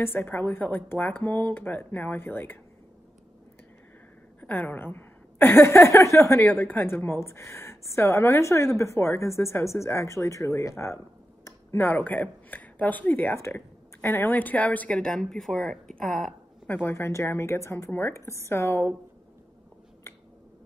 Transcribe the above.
I probably felt like black mold, but now I feel like, I don't know. I don't know any other kinds of molds. So I'm not gonna show you the before because this house is actually truly not okay. But I'll show you the after. And I only have 2 hours to get it done before my boyfriend Jeremy gets home from work. So.